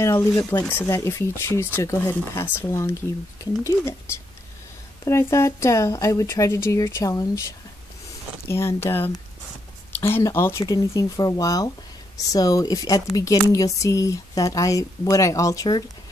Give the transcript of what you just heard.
And I'll leave it blank so that if you choose to go ahead and pass it along, you can do that. But I thought I would try to do your challenge. And I hadn't altered anything for a while. So if at the beginning you'll see that what I altered.